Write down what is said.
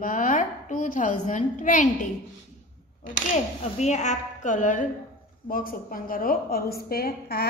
2020। Okay, अभी आप colour box open करो और उस पर।